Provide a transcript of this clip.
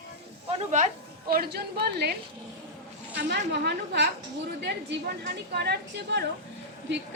অনুবাদ। অর্জুন বললেন, আমার মহানুভাব গুরুদের জীবনহানি করার চেয়ে বরং ভিক্ষা।